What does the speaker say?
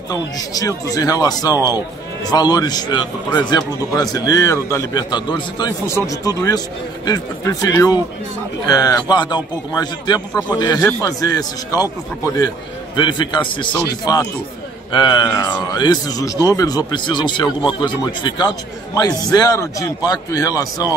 Estão distintos em relação aos valores, por exemplo, do brasileiro, da Libertadores. Então, em função de tudo isso, a gente preferiu guardar um pouco mais de tempo para poder refazer esses cálculos, para poder verificar se são de fato esses os números ou precisam ser alguma coisa modificados, mas zero de impacto em relação